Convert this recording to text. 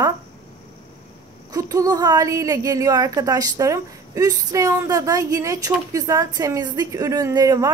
Kutulu haliyle geliyor arkadaşlarım. Üst reyonda da yine çok güzel temizlik ürünleri var.